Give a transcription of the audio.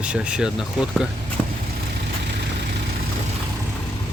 Ще одна ходка.